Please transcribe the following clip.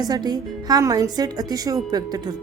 त्यासाठी हा माइंडसेट अतिशय उपयुक्त ठरतो.